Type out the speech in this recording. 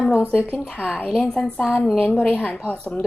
ลงซื้อขึ้นขาย เล่นสั้นๆ เน้นบริหารพอร์ตสม